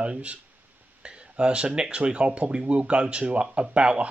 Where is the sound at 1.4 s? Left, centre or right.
Right.